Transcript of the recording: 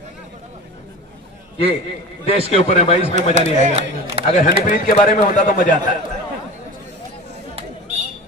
ये देश के ऊपर है भाई, इसमें मजा नहीं आएगा। अगर हनीप्रीत के बारे में होता तो मजा आता।